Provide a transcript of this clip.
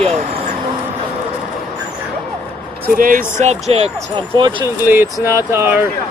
Today's subject, unfortunately, it's not our